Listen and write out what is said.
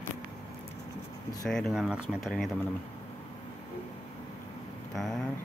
Saya dengan luxmeter ini teman-teman. Bentar.